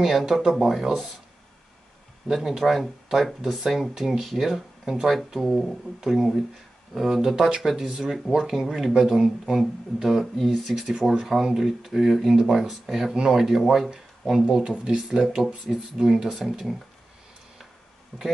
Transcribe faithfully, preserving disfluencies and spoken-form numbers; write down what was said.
Me enter the BIOS. Let me try and type the same thing here and try to, to remove it. Uh, the touchpad is re working really bad on, on the E sixty-four hundred uh, in the BIOS. I have no idea why. On both of these laptops it's doing the same thing. Okay.